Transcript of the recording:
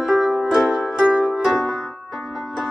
(no speech)